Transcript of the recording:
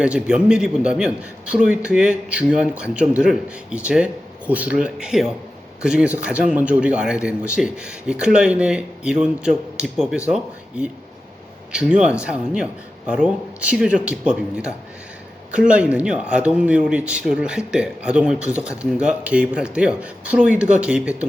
이제 면밀히 본다면 프로이트의 중요한 관점들을 이제 고수를 해요. 그 중에서 가장 먼저 우리가 알아야 되는 것이 이 클라인의 이론적 기법에서 이 중요한 사항은요, 바로 치료적 기법입니다. 클라인은요, 아동놀이 치료를 할 때, 아동을 분석하든가 개입을 할 때요, 프로이드가 개입했던